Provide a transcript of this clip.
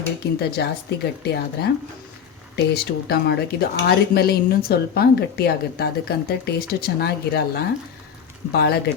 ಇದಕ್ಕಿಂತ ಜಾಸ್ತಿ ಗಟ್ಟಿ ಆದ್ರೆ ಟೇಸ್ಟ್ ಊಟ ಮಾಡೋಕೆ, ಇದು ಆರಿದ ಮೇಲೆ ಇನ್ನೊಂದು ಸ್ವಲ್ಪ ಗಟ್ಟಿ ಆಗುತ್ತೆ. ಅದಕ್ಕಂತ ಟೇಸ್ಟ್ ಚೆನ್ನಾಗಿರಲ್ಲ ಭಾಳ ಗಟ್ಟಿ.